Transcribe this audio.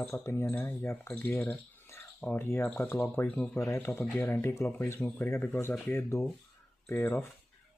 आपका पिनियन है, ये आपका गियर है और ये आपका क्लॉकवाइज मूव कर रहा है, तो आपका gear anti clockwise move करेगा because आपके ये दो पेयर ऑफ।